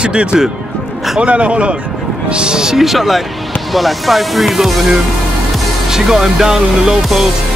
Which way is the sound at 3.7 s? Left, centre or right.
Centre.